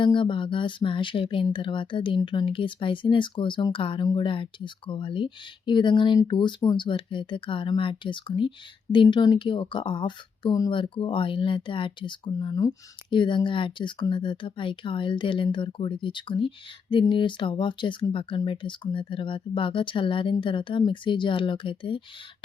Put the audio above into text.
విధంగా బాగా స్మాష్ అయిపోయిన తర్వాత దీంట్లోనికి స్పైసీనెస్ కోసం కారం కూడా యాడ్ చేసుకోవాలి. ఈ విధంగా నేను 2 స్పూన్స్ వరకు అయితే కారం యాడ్ చేసుకొని దీంట్లోనికి ఒక హాఫ్ స్పూన్ వరకు ఆయిల్ని అయితే యాడ్ చేసుకున్నాను. ఈ విధంగా యాడ్ చేసుకున్న తర్వాత పైకి ఆయిల్ తేలేంత వరకు ఉడికించుకొని దీన్ని స్టవ్ ఆఫ్ చేసుకుని పక్కన పెట్టేసుకున్న తర్వాత బాగా చల్లారిన తర్వాత మిక్సీ జార్లోకి అయితే.